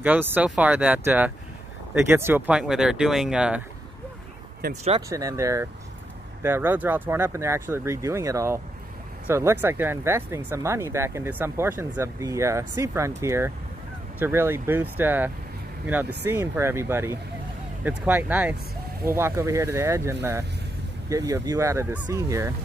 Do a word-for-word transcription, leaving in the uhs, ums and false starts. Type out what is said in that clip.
Goes so far that uh, it gets to a point where they're doing uh, construction and they're, the roads are all torn up and they're actually redoing it all. So it looks like they're investing some money back into some portions of the uh, seafront here to really boost uh, you know, the scene for everybody. It's quite nice. We'll walk over here to the edge and uh, give you a view out of the sea here.